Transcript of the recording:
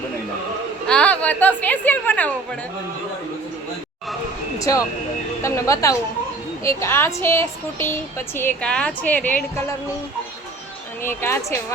બનાવી નાખો. હા, તો સ્પેશિયલ બનાવવો પડે. જો તમને બતાવું, એક આ છે સ્કૂટી, પછી એક આ છે રેડ કલરની અને એક આ છે.